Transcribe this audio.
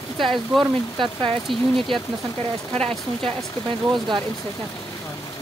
ییٖژاہ اَسہِ گورمٮ۪نٛٹ طرفہٕ آیہِ اَسہِ یوٗنِٹ ییٚتنَس کَرے اَسہِ کھڑا، اَسہِ سونٛچا اَسہِ تہِ بَنہِ روزگار اَمہِ سۭتۍ۔